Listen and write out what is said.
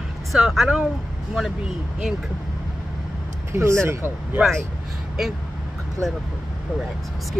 So I don't want to be political, yes. Right? In political, correct. Excuse.